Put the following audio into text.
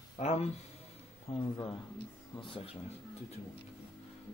What's next one? 2, 2, 1.